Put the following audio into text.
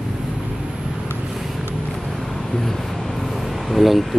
Walang.